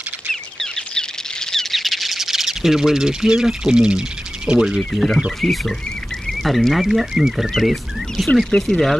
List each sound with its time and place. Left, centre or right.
0.3 s a sound: centre
4.5 s speech: centre
4.9 s speech: centre
8.5 s speech: centre